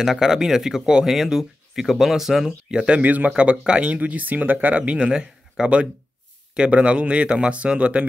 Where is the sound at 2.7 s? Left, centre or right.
Centre.